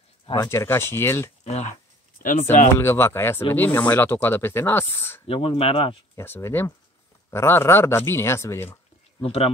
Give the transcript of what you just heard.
Va încerca și el să mulgă vaca. Ia să vedem, mi-am mai luat o coadă peste nas. Eu mulg mai rar. Ia să vedem. Rar, rar, dar bine, ia să vedem. Nu prea.